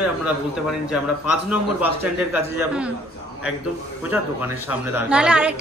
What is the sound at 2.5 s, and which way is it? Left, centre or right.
Speech, centre.